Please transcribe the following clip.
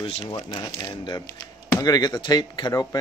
And whatnot. And I'm going to get the tape cut open.